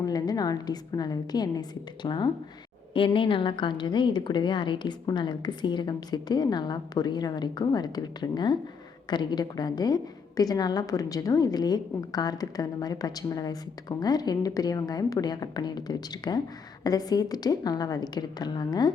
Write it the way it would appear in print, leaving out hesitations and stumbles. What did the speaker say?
3லேருந்து 4 teaspoon அளவுக்கு எண்ணெய் சேர்த்துக்கலாம். எண்ணெய் நல்லா காஞ்சது இது கூடவே அரை டீஸ்பூன் அளவுக்கு சீரகம் சேர்த்து நல்லா பொரியிற வரைக்கும் வறுத்து விட்டுருங்க. கருகிடக்கூடாது. இப்போ இது நல்லா பொரிஞ்சதும் இதுலேயே உங்கள் காரத்துக்கு தகுந்த மாதிரி பச்சை மிளகாய் சேர்த்துக்கோங்க. 2 பெரிய வெங்காயம் பொடியாக கட் பண்ணி எடுத்து வச்சுருக்கேன். அதை சேர்த்துட்டு நல்லா வதக்கி எடுத்துடலாங்க.